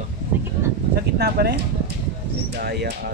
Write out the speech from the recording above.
Sa gitna. Sa gitna pa rin? May daya.